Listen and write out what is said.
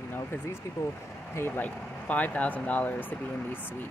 You know, because these people paid like $5,000 to be in these suites.